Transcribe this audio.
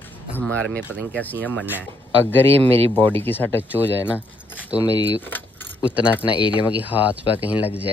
हमारे में पता नहीं कैसी है मन्ना है, अगर ये मेरी बॉडी के साथ टच हो जाए ना तो मेरी उतना इतना एरिया में कि हाथ पर कहीं लग जाए।